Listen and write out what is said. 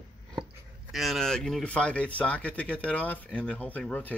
And you need a 5/8 socket to get that off, and the whole thing rotates.